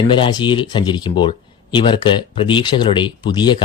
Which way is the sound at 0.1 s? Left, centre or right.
Centre.